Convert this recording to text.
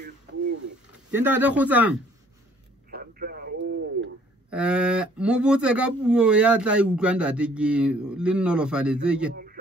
Ke ntate Kgotsang. Mo botse ka puo ya tla e utlwa ntate, ke le nnolofaletse ke.